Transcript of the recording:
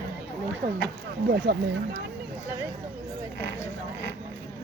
เลยส่งบริษัทหนึ่ง เราได้ส่งบริษัท